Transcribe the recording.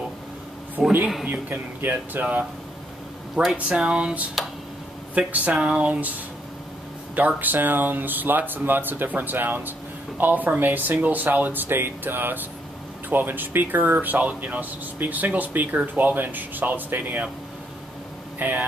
40. You can get bright sounds, thick sounds, dark sounds, lots and lots of different sounds, all from a single solid state 12-inch speaker, solid, you know, single speaker, 12-inch solid state amp.